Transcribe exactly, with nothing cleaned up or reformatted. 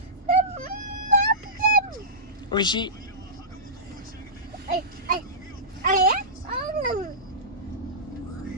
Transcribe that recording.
おいしい。あれ。